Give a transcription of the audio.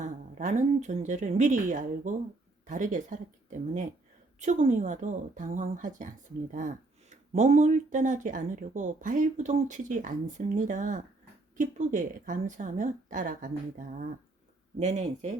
라는 존재를 미리 알고 다르게 살았기 때문에 죽음이 와도 당황하지 않습니다. 몸을 떠나지 않으려고 발부둥 치지 않습니다. 기쁘게 감사하며 따라갑니다. 내내 이제.